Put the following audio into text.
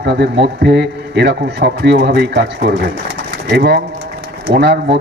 আপনাদের মধ্যে এরকম সক্রিয়ভাবেই কাজ করবেন এবং ওনার।